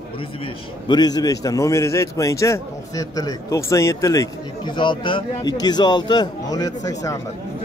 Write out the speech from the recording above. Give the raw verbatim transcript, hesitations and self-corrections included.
Bir yuz besh. Bir yuz beshdan. Nomeringizni aytib qo'yingchi. To'qson yettilik. To'qson yettilik. Ikki yuz olti. Ikki yuz olti. Nol yetti sakson bir.